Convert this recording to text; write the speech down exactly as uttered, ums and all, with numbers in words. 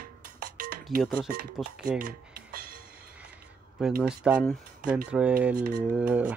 y otros equipos que pues no están dentro del